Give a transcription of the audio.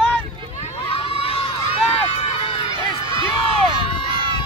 That is pure.